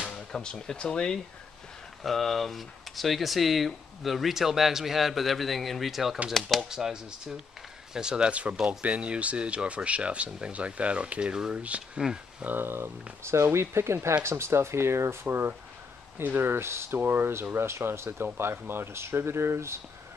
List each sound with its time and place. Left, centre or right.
0.1 s speech: centre
2.0 s speech: centre
6.4 s speech: centre
6.7 s speech: centre
8.3 s speech: right
12.0 s speech: centre
12.4 s speech: right
17.6 s speech: right